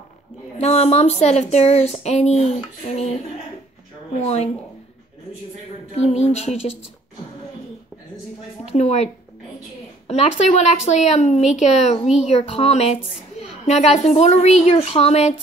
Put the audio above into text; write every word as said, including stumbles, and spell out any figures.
Now, my mom said if there's any, any one be mean to you, just ignore it. I'm actually going to actually um, make a read your comments. Now, guys, I'm going to read your comments.